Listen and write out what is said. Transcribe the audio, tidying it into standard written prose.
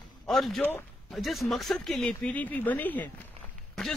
और जो जिस मकसद के लिए पीडीपी बनी है, जिस।